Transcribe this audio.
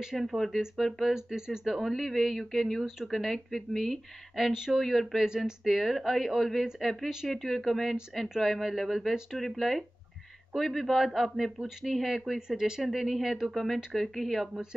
For this purpose, this is the only way you can use to connect with me and show your presence there. I always appreciate your comments and try my level best to reply. कोई भी बात आपने पूछनी है, कोई suggestion देनी है तो कमेंट करके ही आप मुझसे।